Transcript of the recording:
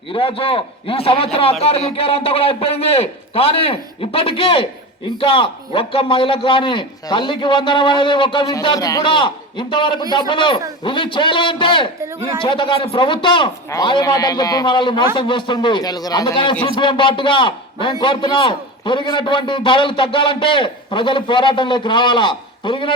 ఈరోజు ఈ సంవత్సరం అక్కారు కేర్ అంతా కూడా అయిపోయింది. కానీ ఇప్పటికీ ఇంకా ఒక్క మహిళకు కానీ తల్లికి వందనం అనేది ఒక్క విద్యార్థికి కూడా ఇంతవరకు డబ్బులు రిలీజ్ చేయలేదంటే ఈ చేతగాని ప్రభుత్వం మాయ మాటలు చెప్పి మనల్ని మోసం చేస్తుంది. అందుకనే సిపిఎం పార్టీగా మేము కోరుతున్నాం, పెరిగినటువంటి ధరలు తగ్గాలంటే ప్రజలు పోరాటంలోకి రావాలా. పెరిగిన